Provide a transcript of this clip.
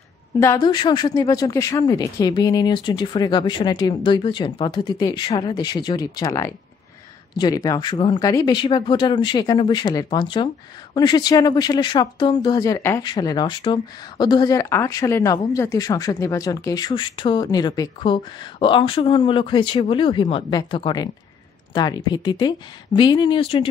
দ্বাদশ সংসদ নির্বাচনকে সামনে রেখে বিএনএ নিউজ 24-এর গবেষণা টিম দৈবচয়ন পদ্ধতিতে সারা দেশে জরিপ চালায়। জরিপে অংশগ্রহণকারী বেশিরভাগ ভোটার 1991 সালের পঞ্চম, 1996 সালের সপ্তম, 2001 সালের অষ্টম ও 2008 সালের নবম জাতীয় সংসদ নির্বাচনকে সুষ্ঠু, নিরপেক্ষ ও অংশগ্রহণমূলক হয়েছে বলে অভিমত ব্যক্ত করেন। তারই ভিত্তিতে বিএনএ নিউজ 20।